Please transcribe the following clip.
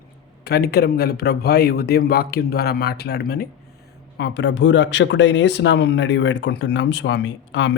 కనికరం గల ప్రభా, ఈ ఉదయం వాక్యం ద్వారా మాట్లాడమని మా ప్రభు రక్షకుడైన యేసునామం అడిగి వేడుకుంటున్నాం స్వామి. ఆమెన్.